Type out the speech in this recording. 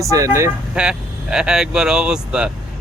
একবার অবস্থা।